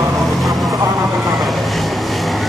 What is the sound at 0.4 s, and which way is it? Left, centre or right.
Vehicle, centre.